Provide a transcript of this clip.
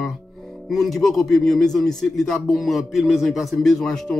Moun ki poko peye m yo, mezanmi, li ta bon mwen anpil, mezanmi, paske m bezwen achte.